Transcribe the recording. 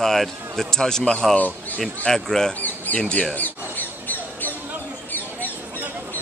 The Taj Mahal in Agra, India.